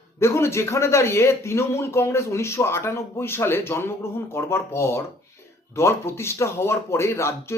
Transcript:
দেখুন, যেখানে দাঁড়িয়ে তৃণমূল কংগ্রেস 1998 সালে জন্মগ্রহণ করবার পর, দল প্রতিষ্ঠা হওয়ার পরে রাজ্য।